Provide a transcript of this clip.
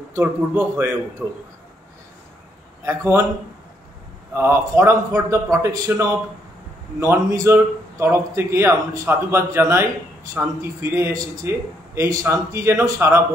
উত্তর পূর্ব হয়ে উঠুক। এখন Forum for the Protection of Non মিজোর তরফ থেকে আমরা সাধুবাদ জানাই, শান্তি ফিরে এসেছে। এই শান্তি যেন সারা।